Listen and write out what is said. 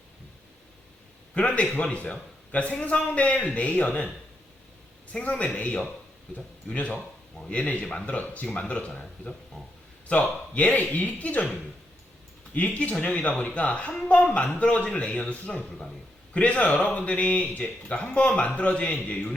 그런데 그건 있어요. 그러니까 생성된 layer는 생성된 layer, 그죠? 요 녀석, 얘는 이제 지금 만들었잖아요, 그죠? 그래서 얘는 읽기 전용이에요. 읽기 전용이다 보니까 한 번 만들어진 layer는 수정이 불가능해요. 그래서 여러분들이 이제 그러니까 한 번 만들어진 이제 요